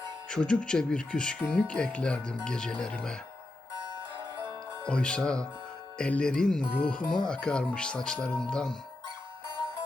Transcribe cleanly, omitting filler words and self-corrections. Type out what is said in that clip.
Çocukça bir küskünlük eklerdim gecelerime. Oysa ellerin ruhuma akarmış saçlarımdan.